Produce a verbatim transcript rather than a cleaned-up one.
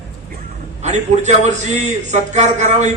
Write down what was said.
आणि पुढच्या वर्षी सत्कार करावा ही.